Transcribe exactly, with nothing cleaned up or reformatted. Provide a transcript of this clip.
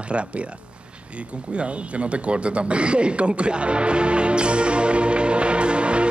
Rápida. Y con cuidado, que no te corte también. Con cuidado.